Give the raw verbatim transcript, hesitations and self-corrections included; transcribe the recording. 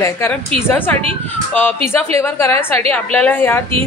आहे, कारण पिझ्झासाठी, pizza flavour करायसाठी आपल्याला ह्या तीन.